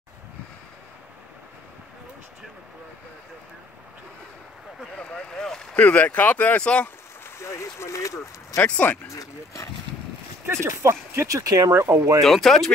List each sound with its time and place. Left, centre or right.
4.9 s a sound: centre
5.8 s speech: left
7.2 s speech: left
8.6 s speech: left
9.0 s speech: left
10.5 s speech: right
11.2 s speech: right
11.7 s speech: right
12.2 s speech: centre